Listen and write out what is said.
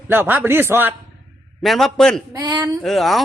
แล้วพาไปรีสอร์ท แม่นว่าเปิ้ล แม่น เออเอา